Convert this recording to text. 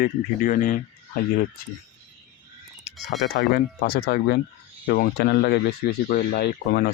Video নিয়ে হাজির হচ্ছি। সাথে থাকবেন, পাশে থাকবেন এবং চ্যানেলটাকে বেশি বেশি করে লাইক, কমেন্ট।